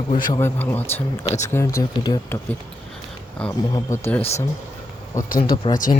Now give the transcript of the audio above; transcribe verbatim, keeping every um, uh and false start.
করি সবাই ভালো আছেন। আজকের যে ভিডিওর টপিক মোহাব্বতের এসএম, অত্যন্ত প্রাচীন।